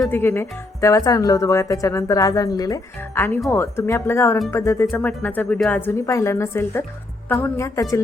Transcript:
होती की नाही तेव्हाच आणलं होतं बघा, त्याच्यानंतर आज आणलेलं आहे. आणि हो, तुम्ही आपल्या गावरान पद्धतीचा मटणाचा व्हिडिओ अजूनही पाहिला नसेल तर पाहून घ्या, त्याची.